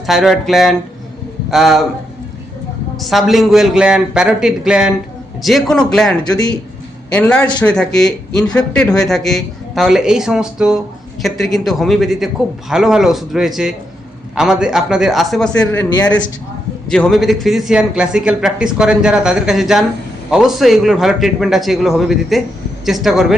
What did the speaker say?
Thyroid gland, sublingual gland, parotid gland, যে কোনো gland যদি এনলার্জড হয়ে থাকে, ইনফেক্টেড হয়ে থাকে, তাহলে এই সমস্ত ক্ষেত্রে কিন্তু হোমিওপ্যাথিতে খুব ভালো ভালো ওষুধ রয়েছে। আপনাদের আশেপাশের নিয়ারেস্ট যে homeopathic physician classical practice করেন যারা, তাদের কাছে যান, অবশ্যই এগুলোর ভালো ট্রিটমেন্ট আছে, এগুলো হোমিওপ্যাথিতে চেষ্টা করবেন।